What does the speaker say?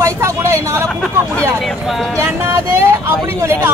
பைசா கூட என்னால கொடுக்க முடியாது, என்னது அப்படின்னு சொல்லிட்டு.